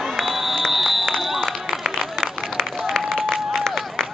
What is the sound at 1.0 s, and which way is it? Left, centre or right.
Run, centre.